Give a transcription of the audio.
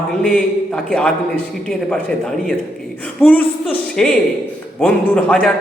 তাকে আগলে সিটের পাশে দাঁড়িয়ে থাকে। পুরুষ তো সে, বন্ধুর হাজার।